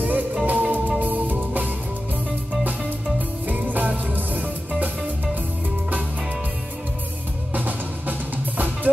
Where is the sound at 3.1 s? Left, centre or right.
Right.